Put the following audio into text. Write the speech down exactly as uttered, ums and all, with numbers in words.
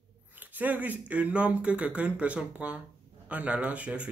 C'est un risque énorme que quelqu'un, une personne prend en allant chez un féticheur.